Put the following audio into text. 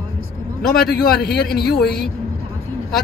No matter you are here in UAE or